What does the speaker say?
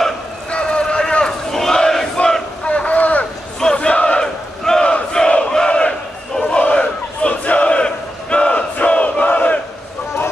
За България! Свободен смърт! Свободен! Социален! Национален! Свободен! Социален! Национален!